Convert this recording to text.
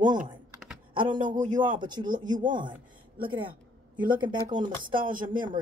Won. I don't know who you are, but you won. Look at that. You're looking back on the nostalgia memory.